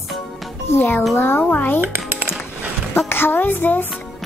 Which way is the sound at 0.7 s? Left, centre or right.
Left.